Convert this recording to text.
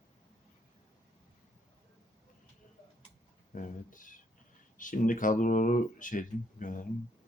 Evet. Şimdi kadroları şey görelim.